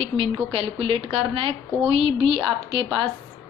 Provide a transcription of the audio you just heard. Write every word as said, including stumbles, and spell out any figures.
Mean को calculate करना है। कोई भी आपके पास।